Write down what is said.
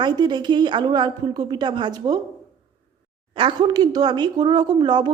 হাইতে রেখেই আলু আর ফুলকপিটা ভাজবো। এখন কিন্তু আমি কোনো রকম লবণ